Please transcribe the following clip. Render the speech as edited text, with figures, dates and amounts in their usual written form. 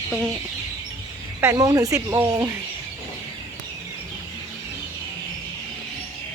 ตรงนี้8 โมงถึง10 โมง